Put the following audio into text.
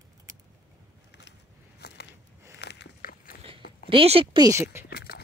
Рижик-пижик.